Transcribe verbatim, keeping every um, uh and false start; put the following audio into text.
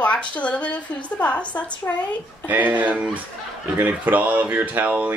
Watched a little bit of Who's the Boss, that's right. And you're gonna put all of your toweling.